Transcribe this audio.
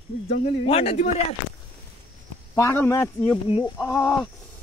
जङ्गली। भन्न तिमीहरू यार। पागल म्याच यो।